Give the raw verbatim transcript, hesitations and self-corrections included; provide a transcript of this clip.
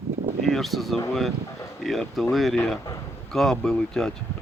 І Р С З В, і артилерія, каби летять.